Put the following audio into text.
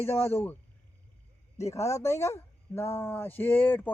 જવા જવું. દેખાતા જ નહીં કા? ના શેઠ.